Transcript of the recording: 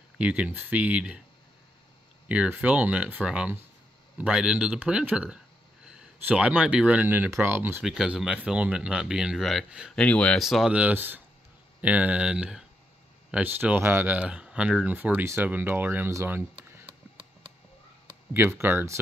You can feed your filament from right into the printer. So I might be running into problems because of my filament not being dry. Anyway, I saw this and I still had a $147 Amazon gift card. So.